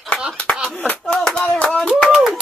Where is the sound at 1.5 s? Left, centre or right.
Centre.